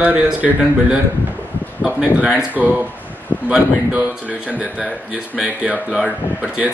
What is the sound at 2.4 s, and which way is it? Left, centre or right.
Speech, right.